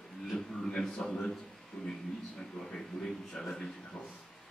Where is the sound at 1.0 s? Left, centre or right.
Centre.